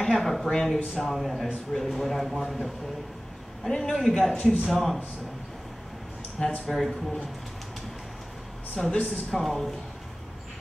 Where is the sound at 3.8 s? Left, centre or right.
Centre.